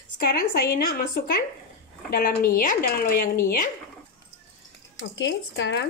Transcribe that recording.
Sekarang saya nak masukkan dalam ni ya, dalam loyang ni ya. Okey, sekarang.